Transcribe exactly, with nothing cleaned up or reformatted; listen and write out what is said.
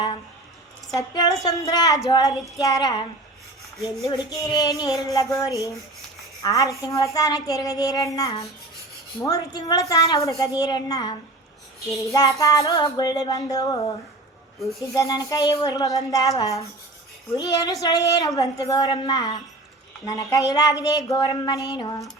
ಸಪ್ಪೇಳು ಸಮುದ್ರ ಜೋಳ ಬಿತ್ತ್ಯಾರ, ಎಲ್ಲಿ ಹುಡುಕಿದ್ರೆ ನೀರಿಲ್ಲ ಗೋರಿ. ಆರು ತಿಂಗಳ ತಾನ ತಿರುಗದೀರಣ್ಣ, ಮೂರು ತಿಂಗಳ ತಾನ ಹುಡುಕದೀರಣ್ಣ. ತಿರುಗಿದ ಕಾಲು ಗುಳ್ಳಿ ಬಂದವು, ಹುಟ್ಟಿದ್ದ ನನ್ನ ಕೈ ಉರುಳು ಬಂದಾವ. ಉರಿಯೇನು ಸೊಳೆಯೇನು ಬಂತು ಗೋರಮ್ಮ, ನನ್ನ ಕೈಲಾಗಿದೆ ಗೋರಮ್ಮ ನೀನು.